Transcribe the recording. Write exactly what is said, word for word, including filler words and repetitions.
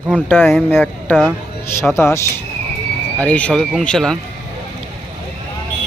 এখন টাইম একটা সাতাশ, আর এই সবে পৌঁছালাম।